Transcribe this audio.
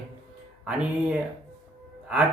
आणि आज.